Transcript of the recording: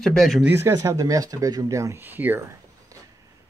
The bedroom. These guys have the master bedroom down here.